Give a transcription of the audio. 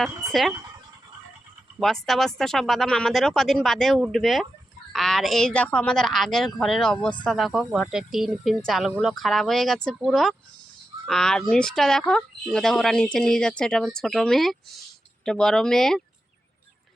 যাচ্ছে বস্তা বস্তা সব বাদাম, আমাদেরও কদিন বাদে উঠবে। আর এই দেখো আমাদের আগের ঘরের অবস্থা দেখো, ঘরের টিন ফিন চালগুলো খারাপ হয়ে গেছে পুরো। আর নিচটা দেখো, দেখো ওরা নিচে নিয়ে যাচ্ছে। এটা আমার ছোটো মেয়ে, এটা বড় মেয়ে।